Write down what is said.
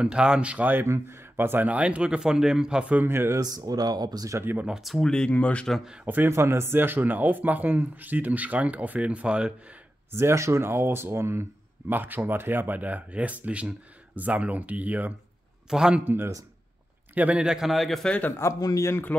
Kommentaren schreiben, was seine Eindrücke von dem Parfüm hier ist oder ob es sich da jemand noch zulegen möchte. Auf jeden Fall eine sehr schöne Aufmachung, sieht im Schrank auf jeden Fall sehr schön aus und macht schon was her bei der restlichen Sammlung, die hier vorhanden ist. Ja, wenn dir der Kanal gefällt, dann abonnieren,